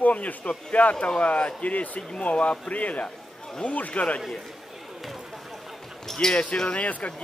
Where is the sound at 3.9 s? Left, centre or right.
Left.